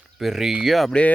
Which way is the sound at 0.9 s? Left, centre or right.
Left.